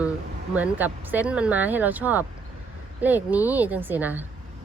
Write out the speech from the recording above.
เหมือนกับเซนส์มันมาให้เราชอบ เลขนี้จังสินะ